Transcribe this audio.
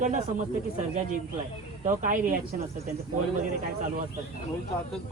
कडनं समजतं की सर्जा जिंकलाय, तेव्हा काय रिॲक्शन असतं त्यांचे? फोन वगैरे काय चालू असतात?